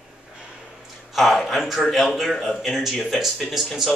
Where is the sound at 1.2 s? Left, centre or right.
Centre.